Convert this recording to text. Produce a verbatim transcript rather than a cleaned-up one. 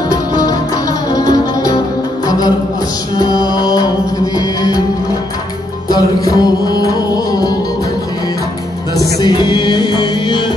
قدر از شوق دل در کوکی دستی.